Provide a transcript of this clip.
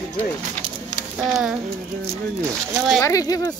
Drink. You know what? Why did you give us?